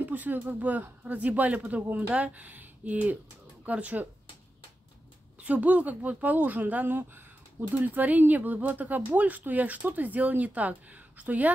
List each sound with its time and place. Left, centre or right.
0.0 s speech: right
5.4 s speech: right